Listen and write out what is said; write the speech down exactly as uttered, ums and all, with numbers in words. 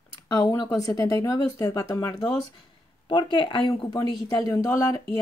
A uno con setenta y nueve usted va a tomar dos porque hay un cupón digital de un dólar y